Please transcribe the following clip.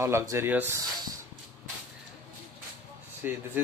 Luxurious. See, this.